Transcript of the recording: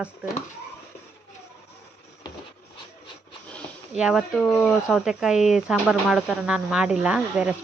ಯಾವತ್ತೂ ಸೌತೆಕಾಯಿ ಸಾಂಬಾರು ಮಾಡೋ ಥರ ನಾನು ಮಾಡಿಲ್ಲ, ಬೇರೆ.